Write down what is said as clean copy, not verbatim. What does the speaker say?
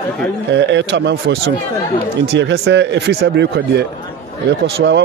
ɛretɔ amanfoɔ som. Nti yɛhwɛ sɛ ɛfiri saa bere kɔ deɛ, ɛbɛkɔ so.